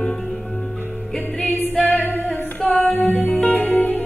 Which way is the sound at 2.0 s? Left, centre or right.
Left.